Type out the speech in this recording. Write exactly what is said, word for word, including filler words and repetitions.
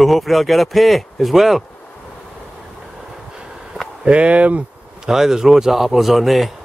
Hopefully I'll get a pear as well. Um, aye, there's loads of apples on there.